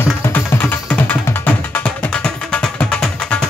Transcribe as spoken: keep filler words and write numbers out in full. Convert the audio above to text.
(no speech)